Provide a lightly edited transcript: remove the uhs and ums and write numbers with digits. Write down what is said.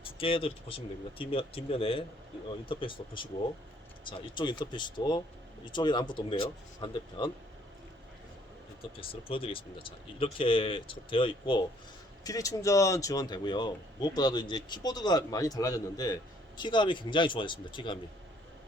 두께도 이렇게 보시면 됩니다. 뒷면에 인터페이스도 보시고, 자, 이쪽 인터페이스도 이쪽에는 아무것도 없네요. 반대편 인터페이스를 보여드리겠습니다. 자, 이렇게 되어 있고 PD 충전 지원되고요. 무엇보다도 이제 키보드가 많이 달라졌는데 키감이 굉장히 좋아졌습니다. 키감이.